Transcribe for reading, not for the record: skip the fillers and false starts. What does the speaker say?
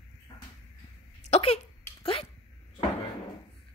Okay, go ahead.